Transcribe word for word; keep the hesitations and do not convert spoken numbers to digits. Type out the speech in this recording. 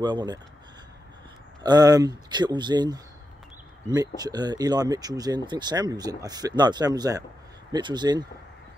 Well, wasn't it? Um, Kittle's in. Mitch, uh, Eli Mitchell's in. I think Samuel's in. I no, Samuel's out. Mitchell's in.